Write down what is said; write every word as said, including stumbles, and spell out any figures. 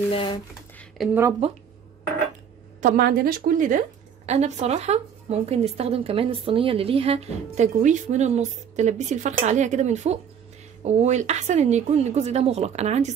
المربى. طب ما عندناش كل ده، أنا بصراحة ممكن نستخدم كمان الصينية اللي ليها تجويف من النص، تلبسي الفرخه عليها كده من فوق، والأحسن ان يكون الجزء ده مغلق. أنا عندي.